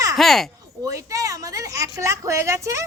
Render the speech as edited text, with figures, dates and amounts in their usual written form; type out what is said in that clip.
হ্যাঁ, ওইটাই আমাদের 1 লাখ হয়ে গেছে।